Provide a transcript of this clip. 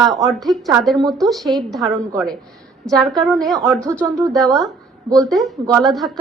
অর্ধেক চাঁদের মতো শেপ ধারণ করে, যার কারণে অর্ধচন্দ্র দেওয়া বলতে গলা ধাক্কা।